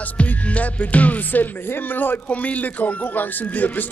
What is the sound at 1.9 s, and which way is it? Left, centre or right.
Speech, left.